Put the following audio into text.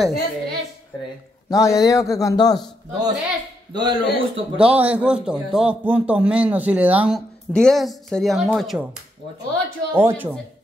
Tres. Tres. No, yo digo que con 2. Dos. Tres. Dos es lo justo. 2 es justo. 2 puntos menos. Si le dan 10, serían 8. 8. 8.